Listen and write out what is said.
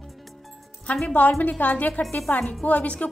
हमने बाउल में निकाल दिया खट्टे पानी को। अब इसके